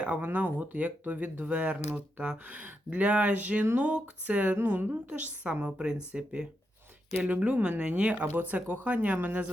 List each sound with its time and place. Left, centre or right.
0.0 s speech: right
8.3 s speech: right